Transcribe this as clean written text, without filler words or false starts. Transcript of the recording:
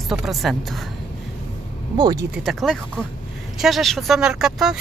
100%. Бо діти так легко. Зараз же ж оця наркота.